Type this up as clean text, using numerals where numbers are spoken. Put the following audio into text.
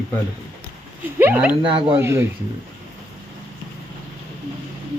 ഞാനെന്നെ ആ കോലത്തിൽ കഴിച്ചത്.